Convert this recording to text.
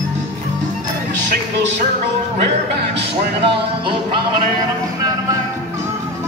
Single circle, rear back, swinging on the promenade of dynamite.